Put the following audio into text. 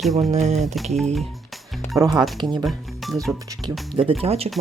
Вони такі рогатки ніби для зубчиків. Для дитячих.